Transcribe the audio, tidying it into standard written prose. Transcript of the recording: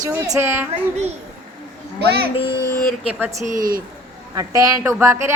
શું છે? મંદિર કે પછી ટેન્ટ ઊભા કર્યા.